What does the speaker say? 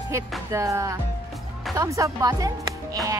Hit the thumbs up button.